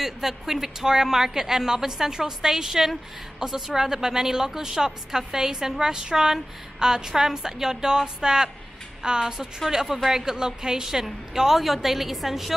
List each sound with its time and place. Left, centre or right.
0.0 s a woman's voice: centre